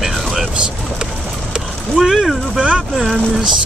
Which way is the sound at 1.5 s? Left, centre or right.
Centre.